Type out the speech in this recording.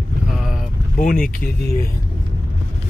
बोनी के लिए है।